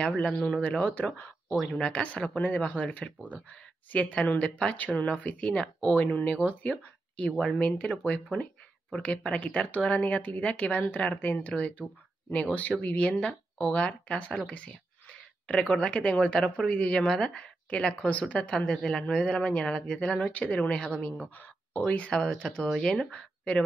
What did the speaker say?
Hablan uno de los otros, o en una casa lo pones debajo del felpudo. Si está en un despacho, en una oficina o en un negocio, igualmente lo puedes poner, porque es para quitar toda la negatividad que va a entrar dentro de tu negocio, vivienda, hogar, casa, lo que sea. Recordad que tengo el tarot por videollamada, que las consultas están desde las 9 de la mañana a las 10 de la noche, de lunes a domingo. Hoy sábado está todo lleno, pero